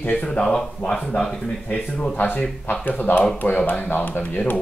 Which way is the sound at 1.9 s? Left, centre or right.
Left.